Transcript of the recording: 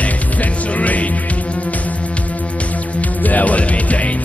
Next century, there will be danger.